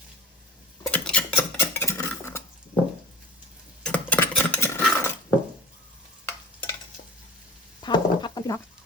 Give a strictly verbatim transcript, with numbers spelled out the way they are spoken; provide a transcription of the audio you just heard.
ผัดผัดกันพี่น้อง